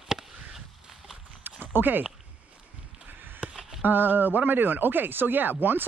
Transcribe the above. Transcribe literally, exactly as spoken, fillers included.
Okay. Uh, what am I doing? Okay, so yeah, once